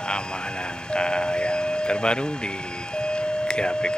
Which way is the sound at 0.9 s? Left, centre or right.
Left.